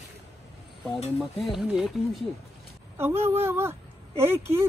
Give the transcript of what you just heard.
پارے مکئی ارہنی اے تو نوشی؟ اوا، اوا، اوا۔ اے کی۔